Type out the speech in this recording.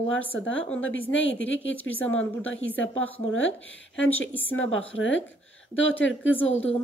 Olarsa da, onda biz nə edirik? Heç bir zaman burada his-ə baxmırıq. Həmişə ismə baxırıq. Daughter qız olduğuna.